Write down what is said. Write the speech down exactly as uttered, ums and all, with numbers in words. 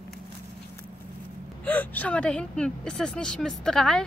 Schau mal da hinten. Ist das nicht Mistral?